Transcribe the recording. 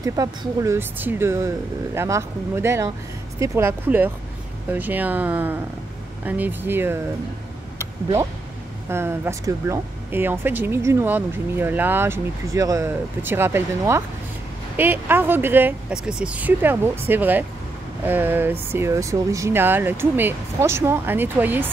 C'était pas pour le style de la marque ou le modèle, hein. C'était pour la couleur. J'ai un évier blanc, un vasque blanc, et en fait j'ai mis du noir. Donc j'ai mis là, j'ai mis plusieurs petits rappels de noir. Et à regret, parce que c'est super beau, c'est vrai, c'est original et tout, mais franchement, à nettoyer,